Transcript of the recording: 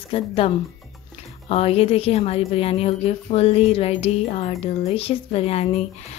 इसका दम। और ये देखिए हमारी बिरयानी हो गई फुल्ली रेडी और डिलीशियस बिरयानी।